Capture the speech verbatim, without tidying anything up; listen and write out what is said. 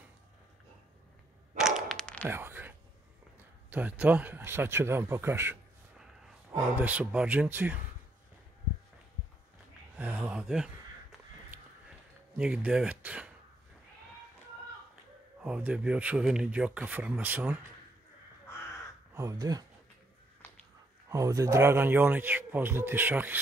Evo ga. To je to. Sad ću da vam pokažem. Ovde su Badžinci. Evo ovde. Njih devet. Ovde je bio čuveni Đoka Farmason. Ovde. Ovde je Dragan Jonić, poznati šahista.